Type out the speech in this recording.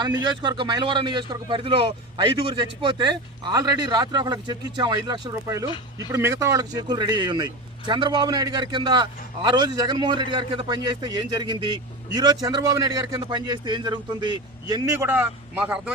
మన నియోజకవర్గ మైలవరం నియోజకవర్గ పరిధిలో 5గురు చచ్చిపోతే ఆల్రెడీ రాత్రి ఒకళ్ళకి చెక్ ఇచ్చాము 5 లక్షల రూపాయలు. ఇప్పుడు మిగతా వాళ్ళకి చెక్కులు రెడీ అయి ఉన్నాయి. చంద్రబాబు నాయుడు గారి కింద ఆ రోజు జగన్మోహన్ రెడ్డి గారి కింద పనిచేస్తే ఏం జరిగింది, ఈ రోజు చంద్రబాబు నాయుడు గారి కింద పనిచేస్తే ఏం జరుగుతుంది, ఇవన్నీ కూడా మాకు అర్థం.